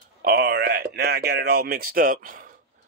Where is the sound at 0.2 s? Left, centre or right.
Right.